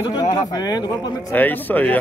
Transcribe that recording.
Eu tô vendo. É isso aí.